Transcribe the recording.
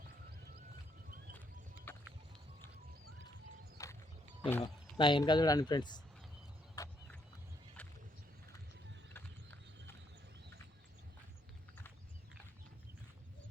ఇగో నా వెనక చూడండి ఫ్రెండ్స్.